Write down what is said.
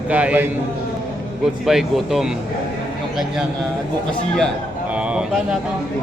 Kain, goodbye gutom. Yung kanyang advokasya. Puntahan natin.